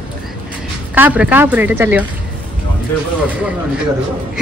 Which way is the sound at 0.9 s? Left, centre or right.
Centre.